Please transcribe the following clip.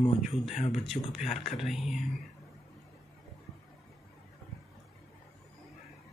मौजूद हैं और बच्चों को प्यार कर रही हैं।